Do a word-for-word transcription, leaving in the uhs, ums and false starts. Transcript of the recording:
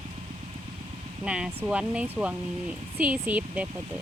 หน้าสวนในช่วงนี้สี่สิบเด้อพ่อเตอ